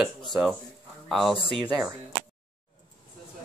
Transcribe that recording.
So, I'll see you there.